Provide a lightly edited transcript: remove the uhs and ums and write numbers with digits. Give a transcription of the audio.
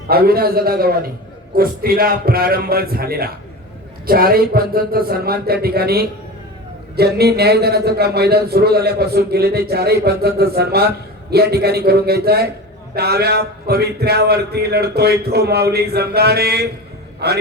अविनाश दादा गव्हाणे. कुस्तीला प्रारंभ झालेला. चारही पंचांचा सन्मान त्या ठिकाणी, ज्यांनी न्यायदानाचं काम मैदान सुरू झाल्यापासून केले, ते चारही पंचांचा सन्मान या ठिकाणी करून घ्यायचा आहे. डाव्या पवित्र्यावरती लढतोय तो माऊली जमदाडे. आणि.